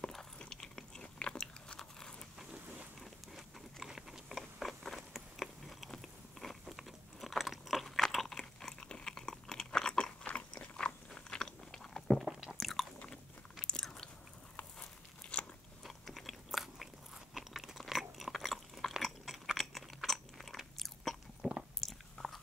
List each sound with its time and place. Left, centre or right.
0.4 s biting: centre
3.0 s a sound: centre
4.4 s biting: centre
6.4 s crunch: centre
10.2 s crunch: left
12.1 s chewing: centre
12.5 s chewing: centre
13.0 s biting: centre
14.6 s a sound: left
15.8 s crunch: centre
20.1 s biting: centre